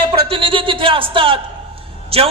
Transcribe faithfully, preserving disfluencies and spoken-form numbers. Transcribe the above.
प्रतिनिधी तिथे असतात. जेव्हा.